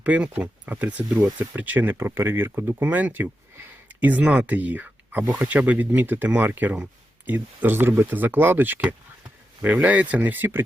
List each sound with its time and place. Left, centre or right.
0.0 s speech: right
2.0 s speech: right